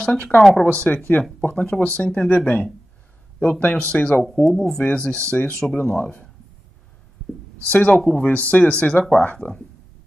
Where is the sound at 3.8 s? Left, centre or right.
Left.